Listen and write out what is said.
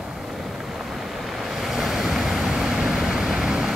(no speech)